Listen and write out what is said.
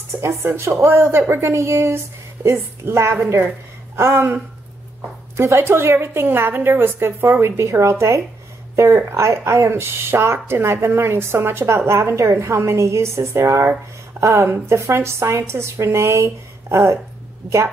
Essential oil that we're going to use is lavender. If I told you everything lavender was good for, we'd be here all day. I am shocked, and I've been learning so much about lavender and how many uses there are. The French scientist Rene